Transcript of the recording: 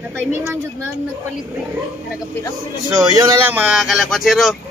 Na timingan jud na nagpalibre. Nagapil-apil. So, yun na lang mga kalakwatsero.